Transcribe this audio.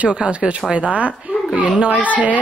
Sure Calum's going to try that. Got your knives here.